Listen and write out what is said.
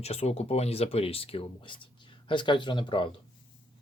Тимчасово окупованій Запорізькій області. Хай скажуть вони правду.